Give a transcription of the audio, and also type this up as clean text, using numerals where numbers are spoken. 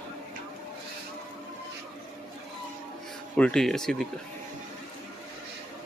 उल्टी है, सीधी कर।